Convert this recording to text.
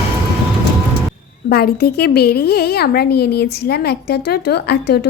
বাড়ি থেকে বেরিয়েই আমরা নিয়ে নিয়েছিলাম একটা টোটো, আর টোটো।